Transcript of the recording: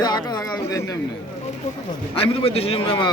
আমি তো বলতেছি।